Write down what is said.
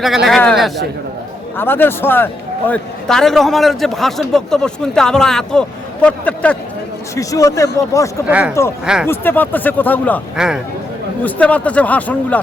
টাকা লেখা চলে আসছে। আমাদের ওই তারেক রহমানের যে ভাষণ বক্তব্য শুনতে আমরা এত প্রত্যেকটা শিশু হতে বয়স্ক পর্যন্ত বুঝতে পারতেছে কথাগুলা, বুঝতে পারতেছে ভাষণগুলা।